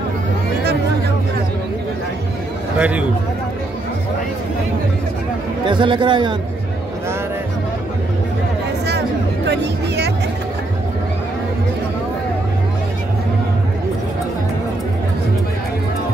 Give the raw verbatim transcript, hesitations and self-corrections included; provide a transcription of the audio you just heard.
Very good. कैसा लग रहा है यार? ऐसा करीबी है।